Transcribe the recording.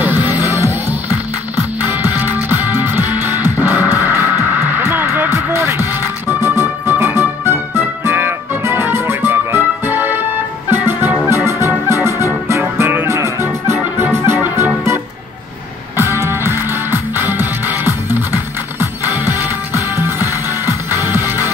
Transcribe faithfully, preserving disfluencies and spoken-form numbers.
Come on, go up to forty. Five. Yeah, a hundred twenty-five bucks. That's better than nothing.